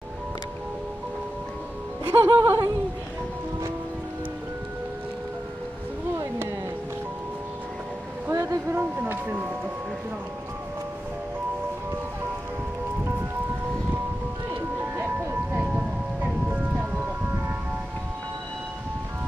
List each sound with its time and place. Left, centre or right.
2.0 s music: right
8.3 s a sound: right
14.8 s music: right